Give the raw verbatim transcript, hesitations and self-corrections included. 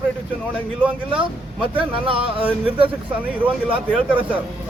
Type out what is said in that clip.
ಚುನಾವಣೆಗೆ ನಿಲ್ಲುವಂಗಿಲ್ಲ, ಮತ್ತೆ ನನ್ನ ಆ, ನಿರ್ದೇಶಕ ಸ್ಥಾನ ಇರುವಂಗಿಲ್ಲ ಅಂತ ಹೇಳ್ತಾರೆ ಸರ್.